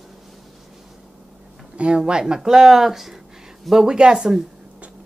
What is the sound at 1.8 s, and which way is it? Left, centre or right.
A woman's voice, right.